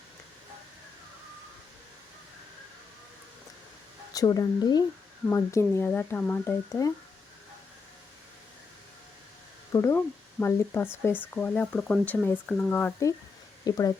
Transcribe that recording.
చూడండి మగ్గింది కదా టమాటా అయితే. ఇప్పుడు మళ్ళీ పసుపు వేసుకోవాలి. అప్పుడు కొంచెం వేసుకున్నాం కాబట్టి ఇప్పుడైతే.